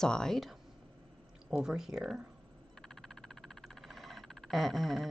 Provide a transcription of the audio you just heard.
Side over here. And